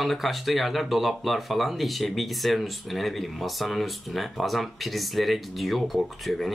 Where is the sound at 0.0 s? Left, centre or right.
Centre.